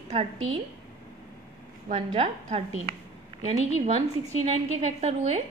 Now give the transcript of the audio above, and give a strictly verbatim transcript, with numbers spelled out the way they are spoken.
Thirteen one जा thirteen, यानी कि one sixty nine के फैक्टर हुए।